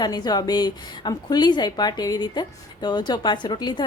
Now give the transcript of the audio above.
જો આ બે આમ ખુલ્લી જાય પાટ એવી રીતે. તો જો પાંચ રોટલી.